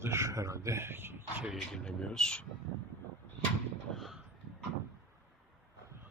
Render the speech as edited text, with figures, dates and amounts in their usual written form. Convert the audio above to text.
Herhalde içeriye giremiyoruz.